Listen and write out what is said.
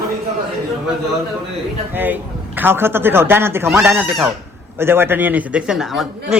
এই খাও খাও, তাতে খাও, ডান হাতে খাও মা, ডান হাতে খাও। ওই দেখো একটা নিয়ে নিছে, দেখছেন না আমার?